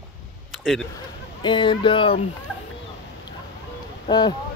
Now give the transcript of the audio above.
And